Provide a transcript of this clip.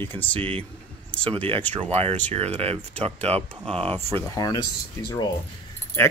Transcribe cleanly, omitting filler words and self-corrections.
You can see some of the extra wires here that I've tucked up for the harness. These are all